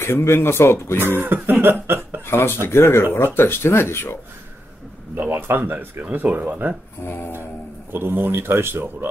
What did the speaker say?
検便がさとかいう話でゲラゲラ笑ったりしてないでしょ。わかんないですけどね、それはね。子供に対してはほら。